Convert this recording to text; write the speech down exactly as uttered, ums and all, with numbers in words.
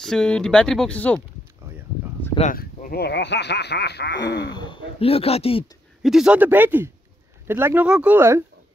So die battery box is op. Oh ja. Ja. Reg. Look at it. It is on the battery. Dit lyk nogal cool, ou.